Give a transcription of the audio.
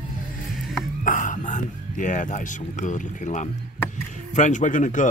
Ah, man. Yeah, that is some good looking lamb. Friends, we're going to go.